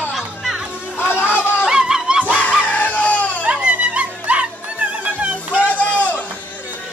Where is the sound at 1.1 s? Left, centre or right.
Left.